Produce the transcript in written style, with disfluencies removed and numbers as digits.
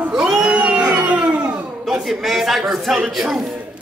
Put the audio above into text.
Ooh! Don't get mad, I just tell the truth.